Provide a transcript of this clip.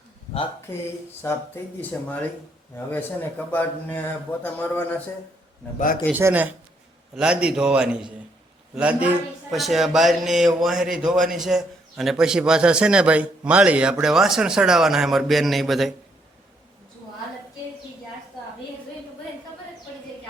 આખી સાફ થઈ ગઈ છે માળી. હવે છે ને કબાટને પોતા મારવાના છે ને બાકી છે ને લાદી ધોવાની છે. લાદી પછી આ બહારની વાહેરી ધોવાની છે અને પછી પાછા છે ને ભાઈ માળી આપણે વાસણ ચડાવવાના છે મારા બેન ને એ બધા. જો હાલત કેવી થઈ ગઈ આજ તો, આ વેહ જોઈને બધાને ખબર જ પડી જાય કે.